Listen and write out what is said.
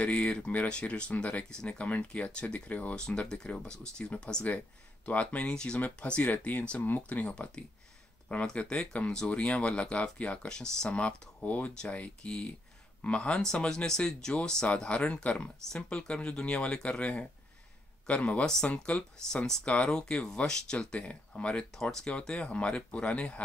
शरीर, मेरा शरीर सुंदर है, किसी ने कमेंट किया अच्छे दिख रहे हो, सुंदर दिख रहे हो, बस उस चीज़ में फंस गए। तो आत्मा इन्हीं चीज़ों में फंसी रहती है, इनसे मुक्त नहीं हो पाती। तो परमात्मा कहते हैं कमजोरियां व लगाव की आकर्षण समाप्त हो जाएगी। महान समझने से जो साधारण कर्म, सिंपल कर्म जो दुनिया वाले कर रहे हैं, कर्म व संकल्प संस्कारों के वश चलते हैं। हमारे थॉट्स क्या होते हैं, हमारे पुराने।